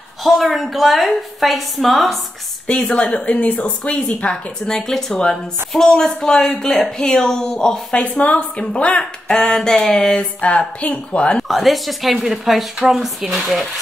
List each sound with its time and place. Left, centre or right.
0.2 s a woman's voice: centre
2.6 s a woman's voice: left
4.6 s speech: centre
8.0 s speech: left
11.4 s a woman's voice: centre